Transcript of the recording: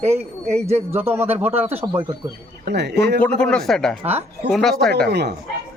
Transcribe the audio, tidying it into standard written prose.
এই যে যত আমাদের ভোটার আছে সব বয়কট করবে। কোন কোন কোন রাস্তা এটা? হ্যাঁ। কোন রাস্তা এটা?